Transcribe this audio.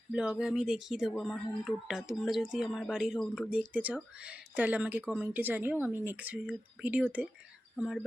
ব্লগে আমি দেখিয়ে দেবো আমার হোম ট্যুরটা। তোমরা যদি আমার বাড়ির হোম ট্যুর দেখতে চাও তাহলে আমাকে কমেন্টে জানিও, আমি নেক্সট ভিডিওতে আমার।